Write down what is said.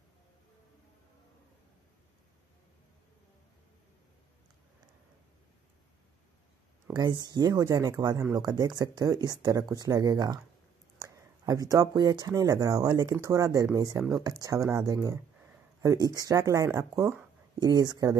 Guys ये हो जाने के बाद हम लोग का देख सकते हो इस तरह कुछ लगेगा। अभी तो आपको ये अच्छा नहीं लग रहा होगा, लेकिन थोड़ा देर में इसे हम लोग अच्छा बना देंगे। अभी एक्स्ट्रा लाइन आपको इरेज कर दें।